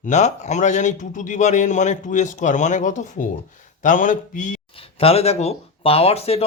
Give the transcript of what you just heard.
না, আমরা জানি 2 to the power n মানে টু এ স্কোয়ার মানে কত? ফোর। তার মানে পি। তাহলে দেখো, পাওয়ার সেট।